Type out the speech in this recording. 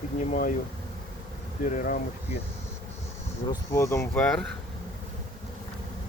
Піднімаю 4 рамочки з розплодом вверх.